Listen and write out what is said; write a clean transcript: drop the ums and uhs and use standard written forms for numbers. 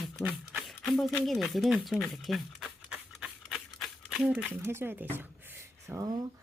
그리고 한번 생긴 애들은 좀 이렇게 케어를 좀 해줘야 되죠. 그래서.